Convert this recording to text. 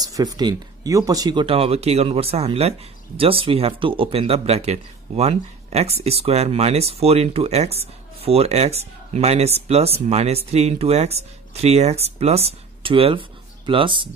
15। यो पछिको term अब के गर्नुपर्छ हामीलाई? Just we have to open the bracket. 1 x square minus 4 into x 4x minus plus minus 3 into x 3x plus 12 plus।